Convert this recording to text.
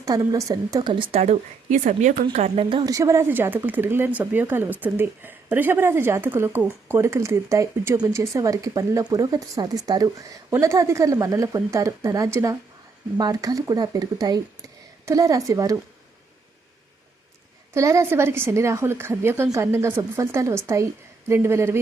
స్థానంలో శనితో కలుస్తాడు. ఈ సంయోగం కారణంగా వృషభరాశి జాతకులు తిరుగులేని శుభయోగాలు వస్తుంది. వృషభరాశి జాతకులకు కోరికలు తీరుతాయి. ఉద్యోగం చేసే వారికి పనుల్లో పురోగతి సాధిస్తారు. ఉన్నతాధికారులు మన్ననలు పొందుతారు. ధనార్జన మార్గాలు కూడా పెరుగుతాయి. తులారాశి వారికి శని రాహుల సంయోగం కారణంగా శుభ ఫలితాలు వస్తాయి. 2020.